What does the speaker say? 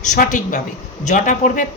সঠিকভাবে। জটা পড়বে।